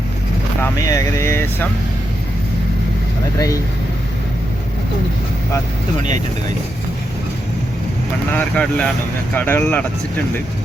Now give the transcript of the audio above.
സമയം ഏകദേശം എത്രയായി? 10 മണിയായിട്ടുണ്ട് കൈ. മണ്ണാർക്കാടിലാണ്, കടകളിൽ അടച്ചിട്ടുണ്ട്.